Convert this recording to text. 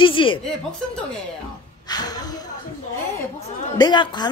이 집. 예, 복성동이에요. 예, 복성동. 내가.